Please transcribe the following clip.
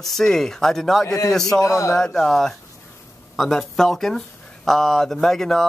Let's see. I did not get the assault on that Falcon. The Meganobz